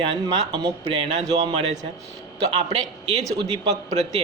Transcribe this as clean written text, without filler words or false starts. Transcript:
ધ્યાનમાં અમુક પ્રેરણા જોવા મળે છે. તો આપણે એ જ ઉદ્દીપક પ્રત્યે.